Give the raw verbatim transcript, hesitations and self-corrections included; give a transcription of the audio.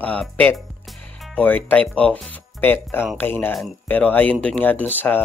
uh, pet or type of pet ang kahinaan. Pero ayon dun nga dun sa